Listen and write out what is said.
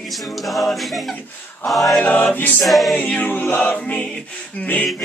To the honeybee. I love you, say you love me. Meet me.